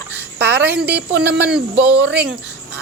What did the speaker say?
Para hindi po naman boring.